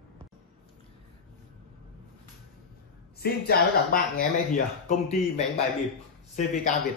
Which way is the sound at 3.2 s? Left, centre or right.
Left.